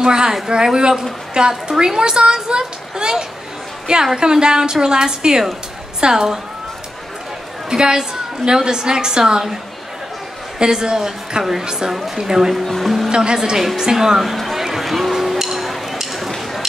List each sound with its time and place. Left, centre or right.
0.0 s a woman's voice: centre
7.7 s a woman's voice: centre
10.6 s a woman's voice: centre
12.6 s speech: centre
13.1 s a woman's voice: right; by 14.6 s centre
14.6 s music: centre
15.4 s a sound: centre